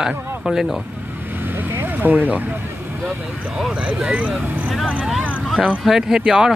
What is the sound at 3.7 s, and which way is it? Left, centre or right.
Speech, centre.